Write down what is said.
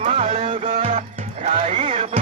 माळ गळा राहीर.